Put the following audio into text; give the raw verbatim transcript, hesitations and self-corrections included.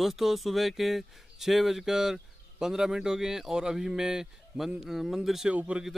दोस्तों सुबह के छः बजकर पंद्रह मिनट हो गए हैं और अभी मैं मन, मंदिर से ऊपर की तरफ।